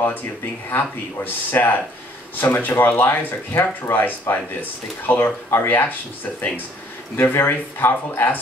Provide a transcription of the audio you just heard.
Quality of being happy or sad. So much of our lives are characterized by this. They color our reactions to things. And they're very powerful.